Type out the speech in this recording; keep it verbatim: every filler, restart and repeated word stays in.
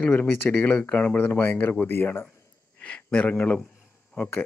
വരുമ്പോൾ ഈ ചെടികളൊക്കെ കാണുമ്പോഴത്തേന് ഭയങ്കര കൊതിയാണ്, നിറങ്ങളും ഒക്കെ.